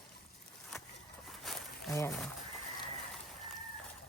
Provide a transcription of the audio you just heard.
Ayan, oh.